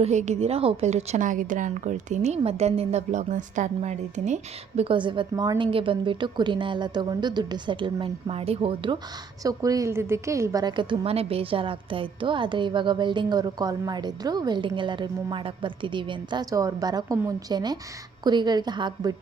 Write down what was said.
ಹೇಗಿದ್ದೀರಾ? ಹೋಪ್ ಎಲ್ಲರೂ ಚೆನ್ನಾಗಿದ್ದೀರಾ ಅಂದ್ಕೊಳ್ತೀನಿ. ಮಧ್ಯಾಹ್ನದಿಂದ ವ್ಲಾಗ್ನ ಸ್ಟಾರ್ಟ್ ಮಾಡಿದ್ದೀನಿ, because ಇವತ್ತು ಮಾರ್ನಿಂಗೇ ಬಂದುಬಿಟ್ಟು ಕುರಿನ ಎಲ್ಲ ತೊಗೊಂಡು ದುಡ್ಡು ಸೆಟಲ್ಮೆಂಟ್ ಮಾಡಿ ಹೋದರು. ಸೊ ಕುರಿ ಇಲ್ದಿದ್ದಕ್ಕೆ ಇಲ್ಲಿ ಬರೋಕ್ಕೆ ತುಂಬಾ ಬೇಜಾರಾಗ್ತಾಯಿತ್ತು. ಆದರೆ ಇವಾಗ ವೆಲ್ಡಿಂಗ್ ಅವರು ಕಾಲ್ ಮಾಡಿದರು, ವೆಲ್ಡಿಂಗ್ ಎಲ್ಲ ರಿಮೂವ್ ಮಾಡೋಕ್ಕೆ ಬರ್ತಿದ್ದೀವಿ ಅಂತ. ಸೊ ಅವ್ರು ಬರೋಕ್ಕೂ ಮುಂಚೆನೇ ಕುರಿಗಳಿಗೆ ಹಾಕಿಬಿಟ್ಟು.